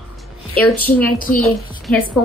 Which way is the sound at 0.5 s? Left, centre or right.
Centre.